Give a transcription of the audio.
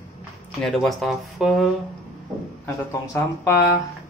Ini ada wastafel, ada tong sampah.